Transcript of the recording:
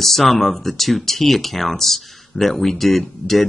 Sum of the two T accounts that we did.